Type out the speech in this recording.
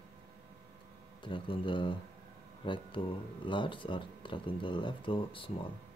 Drag to the right to large or drag to the left to small.